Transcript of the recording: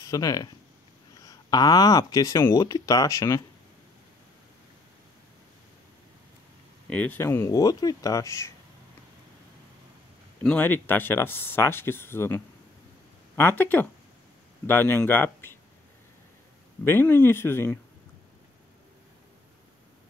Né? Ah, porque esse é um outro Itachi, né? Esse é um outro Itachi. Não era Itachi, era Sasuke, Suzano. Ah, tá aqui, ó. Da Nhangap. Bem no iniciozinho.